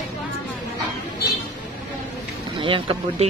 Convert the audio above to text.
Ayan, kabuding.